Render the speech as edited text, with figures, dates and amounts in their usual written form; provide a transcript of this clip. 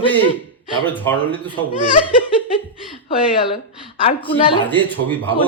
তারপরে ঝড় হলে তো সব উড়ে হয়ে গেল। আর কুনাল বাজে ছবি ভাবো।